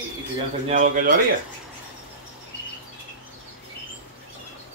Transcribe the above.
Y te voy a enseñar lo que yo haría.